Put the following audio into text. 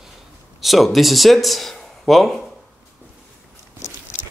So this is it. Well,